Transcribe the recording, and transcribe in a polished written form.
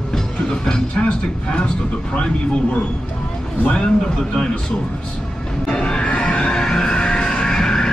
To the fantastic past of the primeval world, land of the dinosaurs.